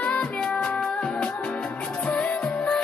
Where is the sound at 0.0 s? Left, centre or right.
Left.